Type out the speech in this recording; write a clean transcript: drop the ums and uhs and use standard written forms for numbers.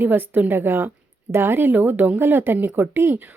వస్తుండగా దారిలో దొంగలు అతన్ని కొట్టి.